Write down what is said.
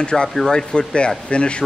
Drop your right foot back. Finish.